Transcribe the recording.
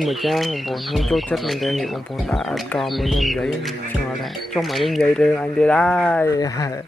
មួយយ៉ាងបងប្អូនខ្ញុំចូលចិត្តមែនទែនបងប្អូនដើរអត់កមើលខ្ញុំនិយាយឆ្ងល់ថាចុះមកនេះនិយាយរឿងអញទៀតហើយ។